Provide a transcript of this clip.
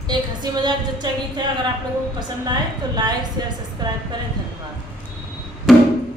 एक हंसी मजाक जच्चा गीत है, अगर आप लोगों को पसंद आए तो like, share, subscribe करें। धन्यवाद।